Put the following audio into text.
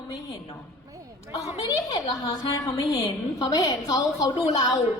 ไม่เห็นเนาะ อ๋อไม่ได้เห็นเหรอคะ ใช่เขาไม่เห็น เขาไม่เห็นเขาดูเรา